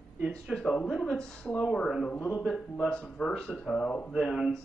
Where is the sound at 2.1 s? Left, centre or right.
Left.